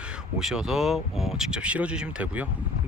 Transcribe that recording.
오셔서 직접 실어주시면 되고요.